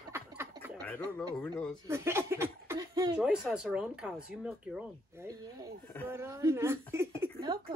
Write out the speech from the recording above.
I don't know. Who knows? Joyce has her own cows. You milk your own, right? Yes. Corona. No.